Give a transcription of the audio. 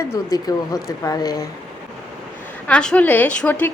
দুদিকেও হতে পারে। আসলে সঠিক।